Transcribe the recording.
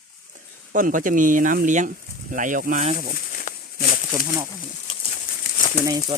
ต้นก็จะมีน้ำเลี้ยงไหลออกมานะครับผม เดี๋ยวเราไปชมข้างนอกครับผม อยู่ในสวน